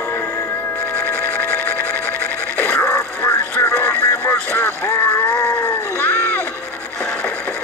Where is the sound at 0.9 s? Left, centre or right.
Left.